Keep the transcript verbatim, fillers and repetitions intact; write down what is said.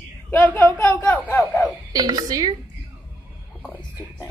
Go, go, go, go, go, go. Do you see her? Oh, God, stupid thing.